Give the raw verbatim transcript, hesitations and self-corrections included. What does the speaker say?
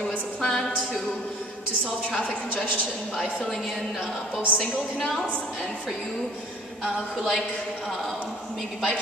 There was a plan to, to solve traffic congestion by filling in uh, both single canals, and for you uh, who like um, maybe biking.